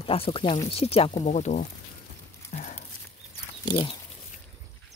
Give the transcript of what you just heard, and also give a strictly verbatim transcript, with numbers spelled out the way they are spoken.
따서 그냥 씻지 않고 먹어도 이게.